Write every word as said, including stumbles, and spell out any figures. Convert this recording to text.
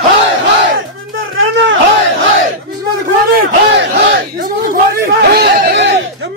हाय हाय। Ravinder Raina हाय हाय। हाय हाय। हाय।